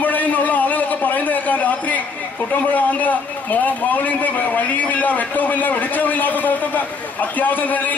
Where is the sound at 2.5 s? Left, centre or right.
Left.